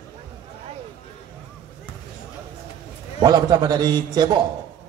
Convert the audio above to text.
Bola pertama dari Cebol.